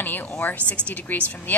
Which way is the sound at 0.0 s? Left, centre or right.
Left.